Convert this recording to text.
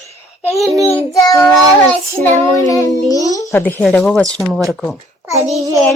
8వ వచనము నుండి 17వ వచనము వరకు. 17.